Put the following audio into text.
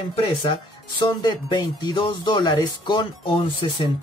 Empresa son de $22.11.